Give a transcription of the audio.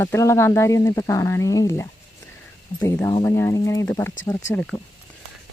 കുളത്തിലുള്ള കാന്താരിയൊന്നും ഇപ്പോൾ കാണാനേ ഇല്ല. അപ്പോൾ ഇതാവുമ്പോൾ ഞാനിങ്ങനെ ഇത് പറിച്ച് പറിച്ചെടുക്കും.